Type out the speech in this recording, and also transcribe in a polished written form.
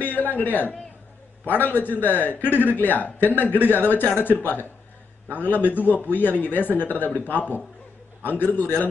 இதெல்லாம் கிடையாது. படல் வச்சு இந்த கிடுகு இருக்கு இல்லையா, தென்னங்கிடுகு, அதை வச்சு அடைச்சிருப்பாங்க. நாங்கெல்லாம் மெதுவா போய் அவங்க வேஷம் கட்டுறதை அப்படி பார்ப்போம். அங்கிருந்து ஒரு இளம்.